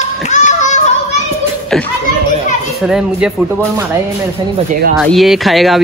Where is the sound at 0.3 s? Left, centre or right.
Left.